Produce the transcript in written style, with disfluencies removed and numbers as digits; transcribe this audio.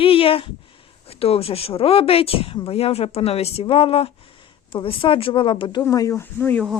Хто вже що робить, бо я вже понависівала, повисаджувала, бо думаю, ну його.